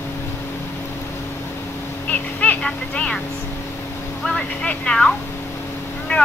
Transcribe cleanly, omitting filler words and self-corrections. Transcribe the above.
It fit at the dance. Will it fit now? No.